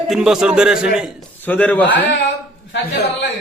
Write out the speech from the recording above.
3 বছর ধরে সে সৌদি আরব আছে।